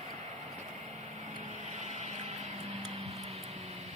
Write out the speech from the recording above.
(no speech)